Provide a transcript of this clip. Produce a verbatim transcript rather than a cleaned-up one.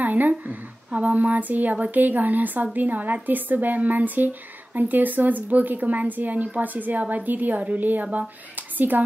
होइन, अब म चाहिँ अब केही गर्न सक्दिनँ होला त्यस्तो मान्छे, अनि त्यो सोच बोकेको मान्छे। अनि पछि चाहिँ अब दिदीहरूले अब सिकाउनु।